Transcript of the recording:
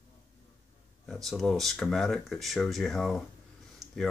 That's a little schematic that shows you how the